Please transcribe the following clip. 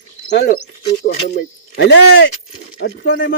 હાલો, તું તો સમજ. એટલે અડતો નહીં.